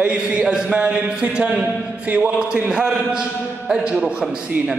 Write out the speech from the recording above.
أي في أزمان الفتن، في وقت الهرج، أجر 50.